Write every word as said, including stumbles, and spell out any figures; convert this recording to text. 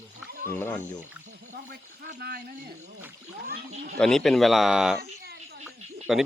อืมมันอ่อนอยู่ ต้องไปคาดนายนะเนี่ย ตอนนี้เป็นเวลา ตอนนี้